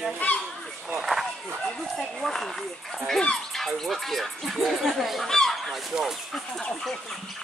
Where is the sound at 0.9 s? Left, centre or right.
Centre.